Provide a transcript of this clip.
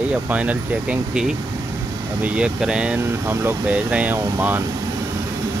ये final checking थी। अभी ये क्रेन हम लोग भेज रहे हैं ओमान।